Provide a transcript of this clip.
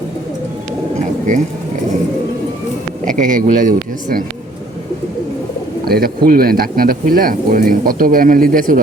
ওকে, একে একে গুলা দিয়ে উঠে আছে। আর এটা খুলবেন, ঢাকনাটা খুললা করে নিবেন। কত ml দিতে আছে।